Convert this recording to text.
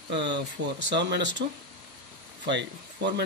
4, 7 minus 2 5, 4.